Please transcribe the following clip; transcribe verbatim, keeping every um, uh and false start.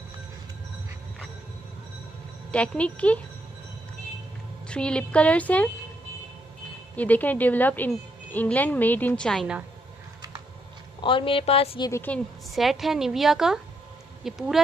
Technique की three lip colours हैं। ये देखें, developed in England, made in China। और मेरे पास ये देखें सेट है निविया का, ये पूरा।